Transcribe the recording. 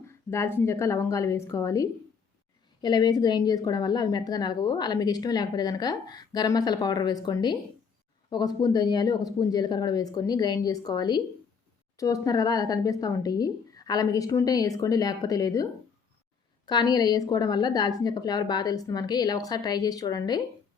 దాల్చిన చెక్క, లవంగాలు వేసుకోవాలి. ఇలా వేసి గ్రైండ్ చేసుకోవడం వల్ల అవి మెత్తగా నలగవు. అలా మీకు ఇష్టం లేకపోతే కనుక గరం మసాలా పౌడర్ వేసుకోండి. ఒక స్పూన్ ధనియాలు, ఒక స్పూన్ జీలకర్ర కూడా వేసుకొని గ్రైండ్ చేసుకోవాలి. చూస్తున్నారు కదా, అలా కనిపిస్తూ ఉంటాయి. అలా మీకు ఇష్టం ఉంటే వేసుకోండి, లేకపోతే లేదు. కానీ ఇలా వేసుకోవడం వల్ల దాల్చిన చెక్క ఫ్లేవర్ బాగా తెలుస్తుంది మనకి. ఇలా ఒకసారి ట్రై చేసి చూడండి.